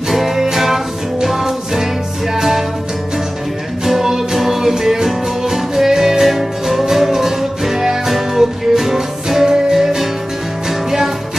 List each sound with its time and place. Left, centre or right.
0.1 s music: centre
3.8 s music: centre